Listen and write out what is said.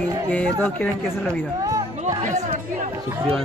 Que todos quieren que se repita. Suscriban.